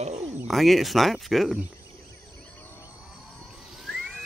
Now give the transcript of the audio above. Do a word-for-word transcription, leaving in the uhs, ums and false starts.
I get it snaps good.